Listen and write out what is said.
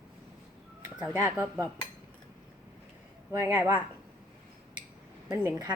สาวย่าก็แบบ ว่าง่ายๆว่า มันเหม็นคัก